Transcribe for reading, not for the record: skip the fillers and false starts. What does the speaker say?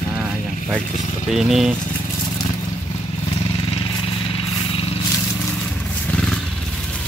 Nah, yang baik itu seperti ini.